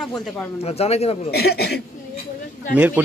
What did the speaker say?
বলতে পারবো না। জানে কিনা পুরো? মেয়ের।